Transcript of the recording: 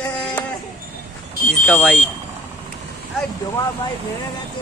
जिसका bike. Doma ভাই।